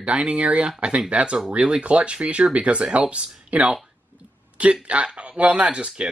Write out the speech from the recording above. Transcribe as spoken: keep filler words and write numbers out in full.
Dining area. I think that's a really clutch feature because it helps, you know, kid, I, well, not just kids.